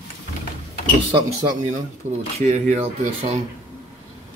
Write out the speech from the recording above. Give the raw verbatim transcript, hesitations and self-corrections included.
A little something, something, you know. Put a little chair here out there, something.